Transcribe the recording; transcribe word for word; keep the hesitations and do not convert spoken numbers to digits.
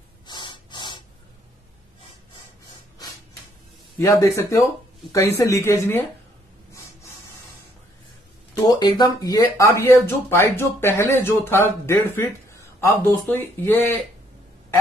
ये आप देख सकते हो कहीं से लीकेज नहीं है। तो एकदम ये अब ये जो पाइप जो पहले जो था डेढ़ फीट, अब दोस्तों ये।